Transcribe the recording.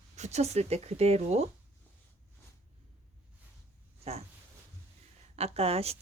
붙였을 때 그대로. 자, 아까